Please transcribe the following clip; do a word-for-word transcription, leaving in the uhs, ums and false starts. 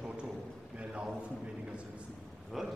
Toto mehr laufen, weniger sitzen wird.